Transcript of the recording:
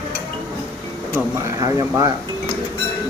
នំម៉ែហៅញ៉ាំបាយ។